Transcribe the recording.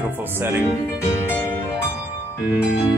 Beautiful setting.